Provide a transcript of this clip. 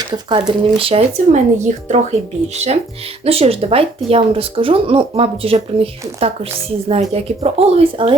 В кадр не вміщаються, в мене їх трохи більше. Ну що ж, давайте я вам розкажу. Ну, мабуть, вже про них також всі знають, як і про Always, але